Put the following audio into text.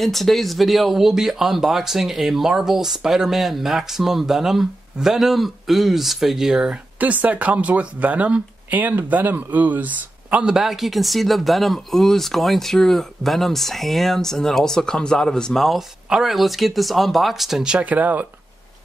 In today's video, we'll be unboxing a Marvel Spider-Man Maximum Venom Venom Ooze figure. This set comes with Venom and Venom Ooze. On the back, you can see the Venom Ooze going through Venom's hands and then also comes out of his mouth. Alright, let's get this unboxed and check it out.